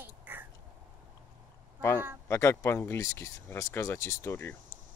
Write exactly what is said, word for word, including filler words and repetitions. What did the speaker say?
По- а как по-английски рассказать историю?